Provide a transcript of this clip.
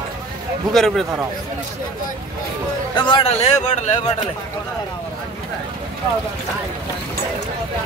বুকের উপরে ধরো। বাড়ালে বাড়ালে বাড়ালে।